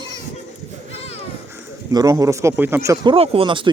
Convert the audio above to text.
Дорогу розкопують на початку року, вона стоїть.